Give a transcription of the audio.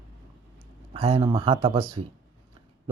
ఆయన మహాతపస్వి.